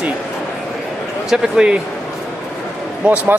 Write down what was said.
Typically, most